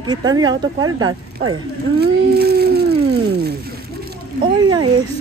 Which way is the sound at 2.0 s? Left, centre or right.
Right.